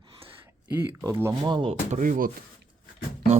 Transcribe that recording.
І одламало привод. На